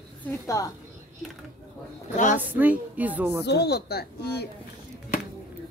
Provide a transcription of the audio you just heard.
Цвета. Красный и золото. Золото и.